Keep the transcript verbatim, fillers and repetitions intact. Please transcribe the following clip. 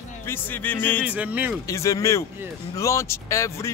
P C V means is a meal. Is a meal. Yes. Lunch every.